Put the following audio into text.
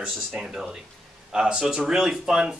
Sustainability. So it's a really fun